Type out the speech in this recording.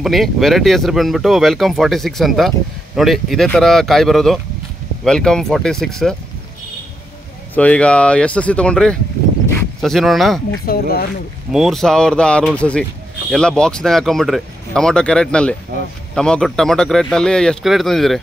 Company variety ಹೆಸರು ಬಂದ್ಬಿಟ್ಟು welcome 46 ಅಂತ. ನೋಡಿ, ಇದೇ ಥರ ಕಾಯಿ ಬರೋದು welcome 46. So ಈಗ ಎಷ್ಟು ಸಸಿ ತೊಗೊಂಡ್ರಿ? ಸಸಿ ನೋಡೋಣ. 3600. 3600 ಸಸಿ ಎಲ್ಲ ಬಾಕ್ಸ್ನಾಗ ಹಾಕೊಂಬಿಟ್ರಿ. ಟೊಮಾಟೊ ಕ್ಯಾರೆಟ್ನಲ್ಲಿ, ಟೊಮಾಟೊ ಕ್ರೇಟ್ನಲ್ಲಿ ಎಷ್ಟು ಕ್ರೇಟ್ ತಂದಿದ್ದೀರಿ?